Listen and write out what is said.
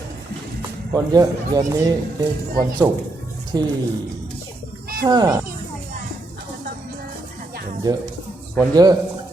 คนเยอะเย็นนี้วันศุกร์ที่ 5คนเยอะ คนเยอะ